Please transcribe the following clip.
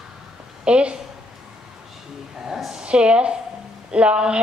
Is She has She has long.